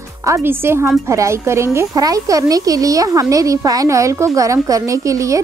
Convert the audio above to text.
अब इसे हम फ्राई करेंगे। फ्राई करने के लिए हमने रिफाइंड ऑयल को गर्म करने के लिए